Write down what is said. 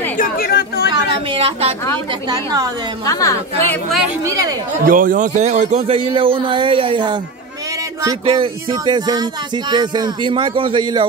Yo quiero a todos. Ahora mira, está triste, está no, de Cama, pues, mírele. Yo no sé, hoy conseguirle uno a ella, hija. Si te sentís mal, conseguirle a